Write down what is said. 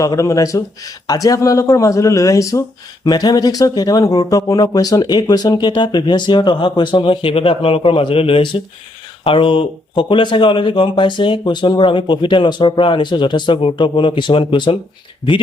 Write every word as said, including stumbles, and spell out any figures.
স্বাগতম জনাইছোঁ। আজি আপোনালোকৰ মাজলৈ লৈ আহিছোঁ মেথমেটিক্সৰ কেইটামান গুৰুত্বপূৰ্ণ কুৱেশ্যন। এই কুৱেশ্যন কেইটা প্ৰিভিয়াছ ইয়েৰত অহা কুৱেশ্যন হয়, সেইবাবে আপোনালোকৰ মাজলৈ লৈ আহিছোঁ। আৰু সকলোৱে চাগে অলৰেডি গম পাইছে, কুৱেশ্যনবোৰ আমি প্ৰফিট এণ্ড লছৰ পৰা আনিছোঁ, যথেষ্ট গুৰুত্বপূৰ্ণ কিছুমান কুৱেশ্যন। ভিডিঅ'।